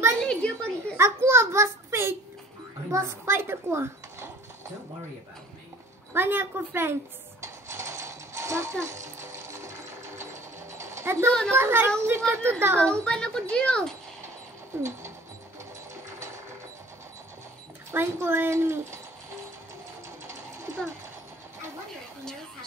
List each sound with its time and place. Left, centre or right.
0.2 s a sound: centre
0.9 s a sound: right
6.1 s a woman's voice: right
7.4 s mechanisms: right
11.2 s a child's voice: centre
11.5 s a woman's voice: right
12.8 s a child's voice: centre
14.8 s mechanisms: right
17.9 s a woman's voice: right